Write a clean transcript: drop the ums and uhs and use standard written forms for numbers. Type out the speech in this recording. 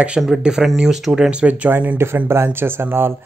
With different new students which join in different branches and all.